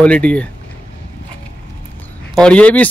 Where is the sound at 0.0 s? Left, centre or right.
Centre.